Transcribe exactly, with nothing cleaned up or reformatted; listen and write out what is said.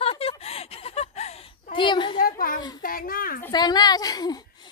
ทีม เยอะกว่าแซงหน้า แซงหน้าใช่